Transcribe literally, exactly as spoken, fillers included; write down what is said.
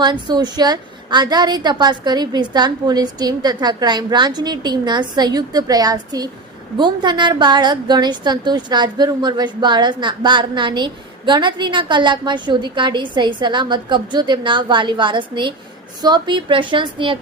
Social આધારે તપાસ કરી ભેસ્તાન પોલીસ ટીમ તથા ક્રાઇમ બ્રાન્ચની ટીમના સંયુક્ત પ્રયાસથી ગુમ થનાર બાળક ગણેશ સંતોષ રાજભર, ઉંમર વર્ષ બાળકના બારનાને ગણતરીના કલાકમાં શોધી કાઢી સહી સલામત કબજો તેમના વાલી વારસને સોંપી પ્રશંસનીય.